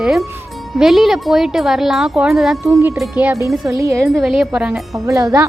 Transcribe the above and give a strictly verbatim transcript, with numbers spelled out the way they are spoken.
வெளியில் போயிட்டு வரலாம், குழந்தை தான் தூங்கிட்டு இருக்கே அப்படின்னு சொல்லி எழுந்து வெளியே போகிறாங்க. அவ்வளவுதான்.